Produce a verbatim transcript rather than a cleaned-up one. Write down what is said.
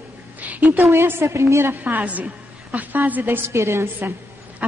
Então essa é a primeira fase, a fase da esperança. A